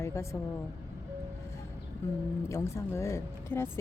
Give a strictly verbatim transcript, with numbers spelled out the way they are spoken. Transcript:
맑아서 음, 영상을 테라스.